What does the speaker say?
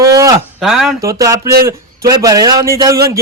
તાણ. તો તો આપણે ચોય ભરેલા નહીં જાવ.